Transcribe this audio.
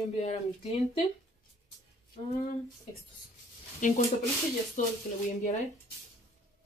Enviar a mi cliente estos. En cuanto a peluche, ya es todo lo que le voy a enviar a él.